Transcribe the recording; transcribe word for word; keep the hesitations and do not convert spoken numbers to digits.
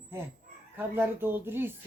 He, kabları dolduruyorsun.